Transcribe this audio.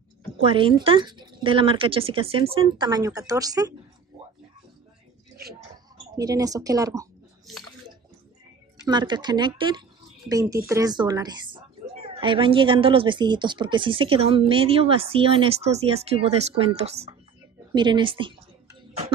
40 de la marca Jessica Simpson, tamaño 14. Miren eso, qué largo. Marca Connected, $23. Ahí van llegando los vestiditos porque sí se quedó medio vacío en estos días que hubo descuentos. Miren este.